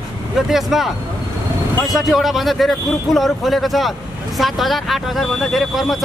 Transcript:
यो देशमा 65वटा भन्दा धेरै गुरुकुलहरू खोलेको छ, 7000 8000 भन्दा धेरै कर्मचारी।